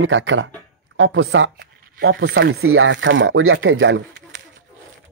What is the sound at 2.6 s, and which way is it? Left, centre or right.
Speech, right.